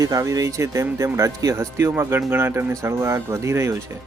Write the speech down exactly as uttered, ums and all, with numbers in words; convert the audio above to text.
આવી રહી છે તેમ તેમ રાજકીય હસ્તીઓમાં ગણગણાટ અને સળવળાટ વધી રહ્યો છે.